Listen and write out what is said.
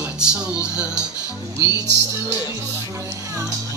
I told her we'd still be friends.